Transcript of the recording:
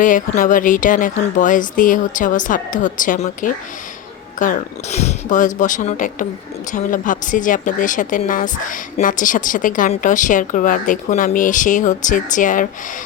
এখন আবার রিটার্ন, এখন ভয়েস দিয়ে হচ্ছে আবার ছাড়তে হচ্ছে আমাকে, কারণ ভয়েস বসানোটা একটা ঝামেলা। ভাবছি যে আপনাদের সাথে নাচের সাথে সাথে গানটাও শেয়ার করবো। আর দেখুন আমি এসেই হচ্ছে চেয়ার